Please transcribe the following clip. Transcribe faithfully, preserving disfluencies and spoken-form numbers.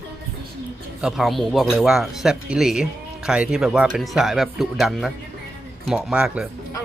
กะเพราหมูบอกเลยว่าแซ่บอีหลี ใครที่แบบว่าเป็นสายแบบดุดันนะ เหมาะมากเลย